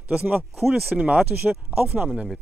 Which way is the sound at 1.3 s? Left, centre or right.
Centre.